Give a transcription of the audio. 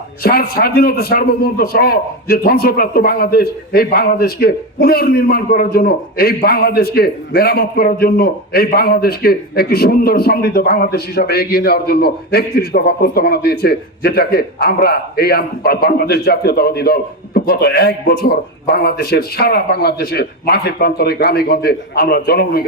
স্বাধীনতা সার্বভৌমত্ব সহ যে ধ্বংসপ্রাপ্ত বাংলাদেশ, এই বাংলাদেশকে পুনর্নির্মাণ করার জন্য, এই বাংলাদেশকে মেরামত করার জন্য, এই বাংলাদেশকে একটি সুন্দর সমৃদ্ধ বাংলাদেশ হিসাবে এগিয়ে নেওয়ার জন্য 31 দফা প্রস্তাবনা দিয়েছে, যেটাকে আমরা এই বাংলাদেশ জাতীয়তাবাদী দল গত এক বছর বাংলাদেশের সারা বাংলাদেশের মাঠে প্রান্তরে গ্রামে গঞ্জে আমরা জনগণের।